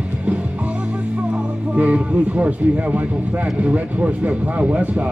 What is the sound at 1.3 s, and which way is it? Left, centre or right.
A man's voice, right.